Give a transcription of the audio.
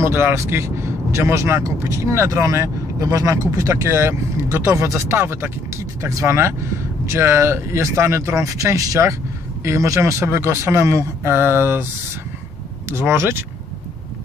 Modelarskich, gdzie można kupić inne drony lub można kupić takie gotowe zestawy, taki kit tak zwane, gdzie jest dany dron w częściach i możemy sobie go samemu złożyć.